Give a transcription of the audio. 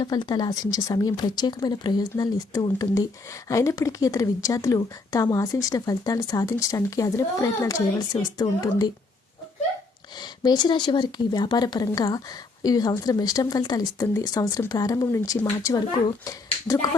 ఫలితాలు ఆశించే సమయం ప్రత్యేకమైన ప్రయోజనాలను ఇస్తూ ఉంటుంది. అయినప్పటికీ ఇతర విద్యార్థులు తాము ఆశించిన ఫలితాలను సాధించడానికి అదనపు ప్రయత్నాలు చేయవలసి వస్తూ ఉంటుంది. మేషరాశి వారికి వ్యాపారపరంగా ఈ సంవత్సరం మిశ్రమ ఫలితాలు ఇస్తుంది. సంవత్సరం ప్రారంభం నుంచి మార్చి వరకు దృక్పథం.